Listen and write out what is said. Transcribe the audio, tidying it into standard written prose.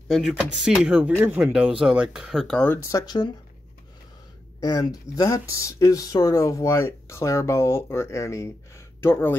And you can see her rear windows are like her guard section. And that is sort of why Clarabell or Annie don't really